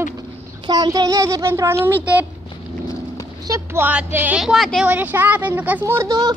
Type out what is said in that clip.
Să antreneze pentru anumite. Se poate. Se poate, ori așa, pentru că Smurdu.